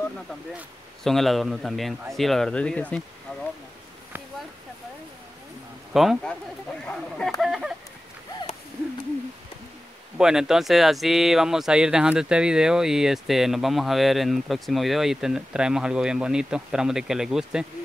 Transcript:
Son el adorno también. Sí, la verdad es que sí. Igual se parece, ¿no? ¿Cómo? Bueno, entonces así vamos a ir dejando este video y nos vamos a ver en un próximo video. Ahí traemos algo bien bonito, esperamos de que les guste.